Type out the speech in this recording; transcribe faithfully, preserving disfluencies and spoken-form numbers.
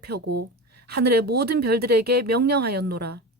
펴고 하늘의 모든 별들에게 명령하였노라.